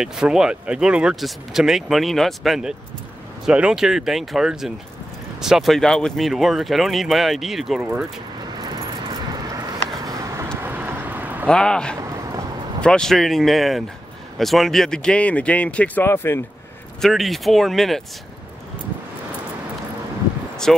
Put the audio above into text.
Like, for what? I go to work to make money, not spend it. So I don't carry bank cards and stuff like that with me to work. I don't need my ID to go to work. Ah, frustrating, man. I just want to be at the game. The game kicks off in 34 minutes. So